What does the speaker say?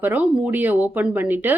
அப்புறம் மூடியை ஓப்பன் பண்ணிட்டு.